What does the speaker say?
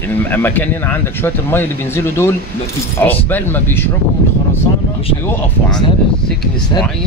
المكان هنا عندك شوية المية اللي بينزلوا دول عقبال ما بيشربوا من الخرسانه بيقفوا عند thickness معين.